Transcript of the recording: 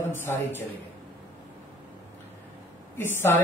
सारे चले गए। इस सारे।